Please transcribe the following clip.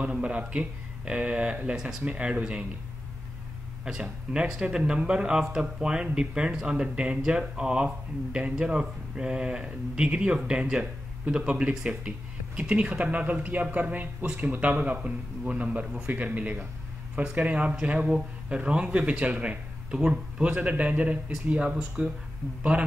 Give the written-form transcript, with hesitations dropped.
Number आपके licence में add हो जाएंगे। अच्छा, नेक्स्ट है, the number of the point depends on the danger of degree of danger to the public safety। कितनी ख़तरनाक गलती आप कर रहे हैं, उसके मुताबिक आपको वो नंबर, वो फिगर मिलेगा। फ़र्ज़ करें आप जो है वो रॉन्ग वे पे चल रहे हैं, तो वो बहुत ज़्यादा डेंजर है, इसलिए आप उसको 12।